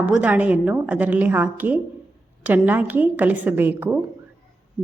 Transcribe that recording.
ಸಾಬುದಾಣೆಯನ್ನು ಅದರಲ್ಲಿ ಹಾಕಿ ಚೆನ್ನಾಗಿ ಕಲಿಸಬೇಕು.